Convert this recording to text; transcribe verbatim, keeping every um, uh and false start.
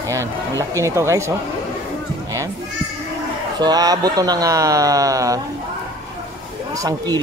Ayan, ang laki nito guys, oh. Ayan. So aabot to ng uh, isang kilo.